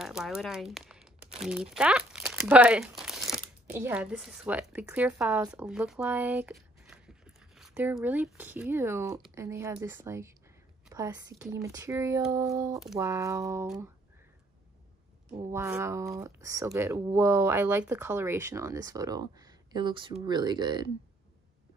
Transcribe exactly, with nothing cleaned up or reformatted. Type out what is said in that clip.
Why would I need that? But yeah, this is what the clear files look like. They're really cute, and they have this like plasticky material. Wow. Wow, so good. Whoa, I like the coloration on this photo. It looks really good.